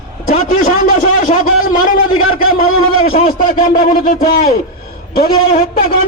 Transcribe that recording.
জাতিসংঘ সহ সকল মানবাধিকার সংস্থাকে আমরা বলতে চাই, যদি এই হত্যাকাণ্ড।